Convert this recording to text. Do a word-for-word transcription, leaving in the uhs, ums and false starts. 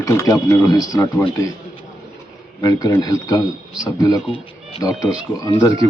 Medical camp నిర్వహిస్తున్నటువంటి medical and health camp సభ్యులకు, డాక్టర్స్కు అందరికీ.